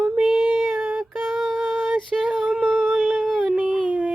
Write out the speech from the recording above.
ఆకాశములు.